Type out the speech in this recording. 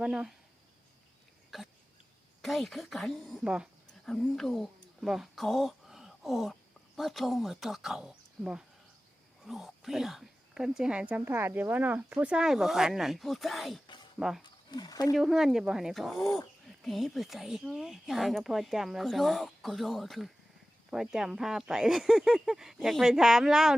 บ่เนาะ ก็ได้คือกัน บ่ อันดู บ่ เขาโอดมาส่งให้ตัวเขา บ่ ลูกเมีย เพิ่นสิให้สัมภาษณ์อยู่บ่เนาะ ผู้ชายบ่ฝันนั่น ผู้ชาย บ่ เพิ่นอยู่เฮือนอยู่บ่หั่นนี่พ่อ โอ้ หนีไปไส ไปกับพ่อจำแล้ว ก็โย ก็โย พ่อจำพาไป อยากไปถามเล่า